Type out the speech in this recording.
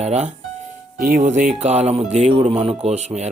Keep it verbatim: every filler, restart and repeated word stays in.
ఈ ఉదయకాలము దేవుడు మన కోసం.